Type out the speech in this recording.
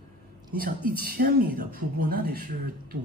你想1000米的瀑布，那得是多？